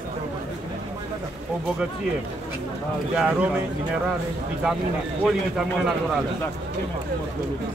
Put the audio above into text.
O bogăție de arome, minerale, vitamine, polivitamine naturale.